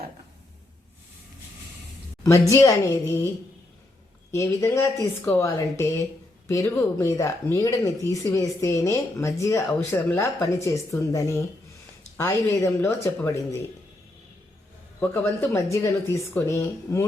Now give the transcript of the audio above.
మజ్జిగ అనేది ఏ విధంగా తీసుకోవాలంటే పెరుగు మీద మీగడని తీసివేస్తేనే మజ్జిగ ఔషధంలా పనిచేస్తుందని ఆయుర్వేదంలో చెప్పబడింది. ఒక వంతు మజ్జిగను తీసుకొని